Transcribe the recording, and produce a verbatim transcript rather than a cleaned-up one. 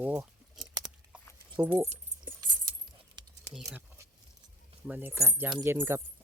บูบู นี่ครับ บรรยากาศยามเย็นกับ